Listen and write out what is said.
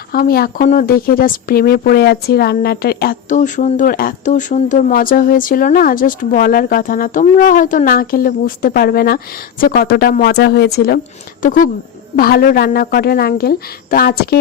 আমি এখনও দেখে জাস্ট প্রেমে পড়ে আছি রান্নাটার। এত সুন্দর, এত সুন্দর মজা হয়েছিল না, জাস্ট বলার কথা না। তোমরা হয়তো না খেলে বুঝতে পারবে না যে কতটা মজা হয়েছিল। তো খুব ভালো রান্না করেন আঙ্কেল। তো আজকে।